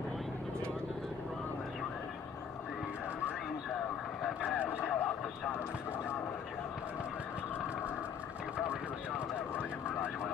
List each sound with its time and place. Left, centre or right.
4.8 s vehicle: left